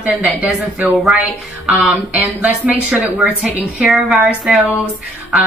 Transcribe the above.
That doesn't feel right. And let's make sure that we're taking care of ourselves.